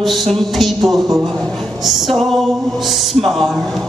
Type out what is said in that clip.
Some people who are so smart.